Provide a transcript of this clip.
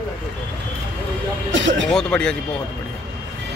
बहुत बढ़िया जी, बहुत बढ़िया।